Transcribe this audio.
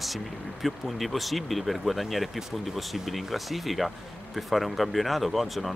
Più punti possibili per guadagnare più punti possibili in classifica, per fare un campionato consono.